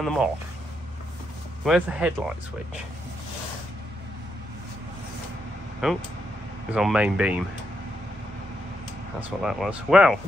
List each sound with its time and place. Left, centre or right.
0.0 s speech: centre
1.6 s speech: centre
5.8 s speech: centre
9.4 s speech: centre